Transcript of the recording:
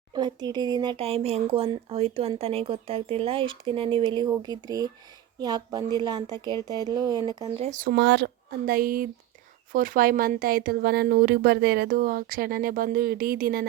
ಇವತ್ತು ಇಡೀ ದಿನ ಟೈಮ್ ಹೆಂಗೆ ಹೋಯ್ತು ಅಂತಲೇ ಗೊತ್ತಾಗ್ತಿಲ್ಲ. ಇಷ್ಟು ದಿನ ನೀವು ಎಲ್ಲಿಗೆ ಹೋಗಿದ್ರಿ, ಯಾಕೆ ಬಂದಿಲ್ಲ ಅಂತ ಕೇಳ್ತಾಯಿದ್ಲು. ಏನಕ್ಕಂದರೆ ಸುಮಾರು ಒಂದು 4-5 ಮಂತ್ ಆಯ್ತಲ್ವ ನಾನು ಊರಿಗೆ ಬರದೇ ಇರೋದು. ಆ ಕ್ಷಣವೇ ಬಂದು ಇಡೀ ದಿನ.